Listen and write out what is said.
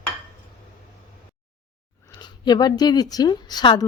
এবার দিয়ে দিচ্ছি স্বাদ।